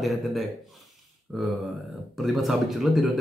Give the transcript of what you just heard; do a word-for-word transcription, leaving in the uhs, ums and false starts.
അദ്ദേഹത്തിന്റെ പ്രതിമ സ്ഥാപിച്ചിട്ടുള്ളത്. തിരുവനന്തപുരം.